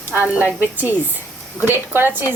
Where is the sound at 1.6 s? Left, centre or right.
Right.